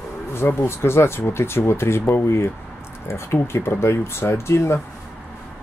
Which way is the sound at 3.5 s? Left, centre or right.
Left.